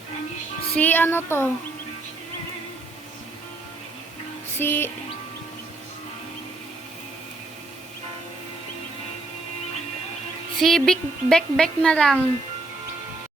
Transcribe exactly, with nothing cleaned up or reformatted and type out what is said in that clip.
Si ano to? Si... Si Big Bek Bek na lang.